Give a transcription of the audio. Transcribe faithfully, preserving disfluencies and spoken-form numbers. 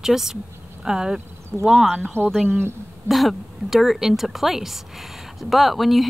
Just uh, lawn holding the dirt into place. But when you